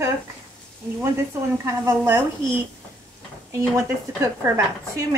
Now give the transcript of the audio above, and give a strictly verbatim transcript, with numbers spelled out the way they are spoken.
Cook, and you want this on kind of a low heat, and you want this to cook for about two minutes.